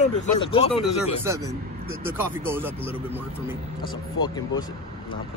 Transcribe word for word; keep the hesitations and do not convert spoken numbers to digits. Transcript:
But the This don't deserve a seven. The, the coffee goes up a little bit more for me. That's some fucking bullshit. Nah.